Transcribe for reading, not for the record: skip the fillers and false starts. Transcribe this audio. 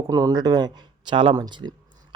ఉండటమే చాలా మంచిది.